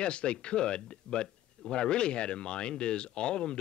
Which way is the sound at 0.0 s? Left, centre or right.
Left.